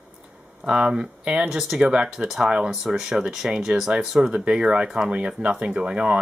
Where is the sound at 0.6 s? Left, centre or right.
Centre.